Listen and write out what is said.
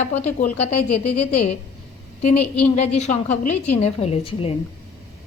পথে কলকাতায় যেতে যেতে তিনি ইংরাজি সংখ্যাগুলোই চিনে ফেলেছিলেন।